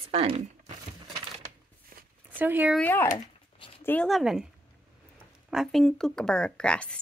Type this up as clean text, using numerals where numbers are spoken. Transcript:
Fun. So here we are, day 11, Laughing Kookaburra Crest.